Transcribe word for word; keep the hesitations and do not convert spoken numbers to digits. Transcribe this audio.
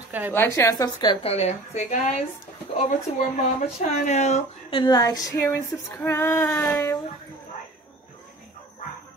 Like, share, and subscribe, Kalia. Say, guys, go over to our mama channel and like, share, and subscribe.